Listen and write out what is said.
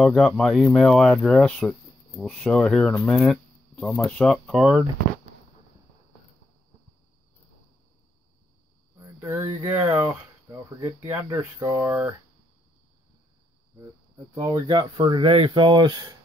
I got my email address, but we'll show it here in a minute. It's on my shop card. Right, there you go. Don't forget the underscore. That's all we got for today, fellas.